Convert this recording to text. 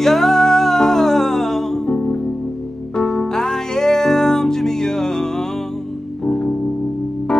Young. I am Jimmy Young.